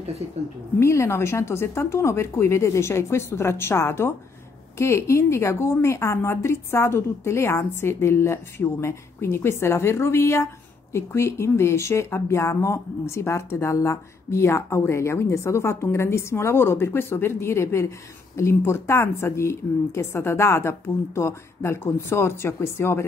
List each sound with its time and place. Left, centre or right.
0.7 s speech: left
18.6 s speech: left